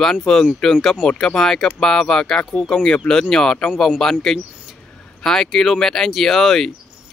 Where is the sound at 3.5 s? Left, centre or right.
Left.